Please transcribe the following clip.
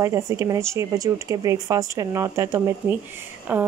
जैसे कि मैंने 6 बजे उठ के ब्रेकफास्ट करना होता है तो मैं इतनी।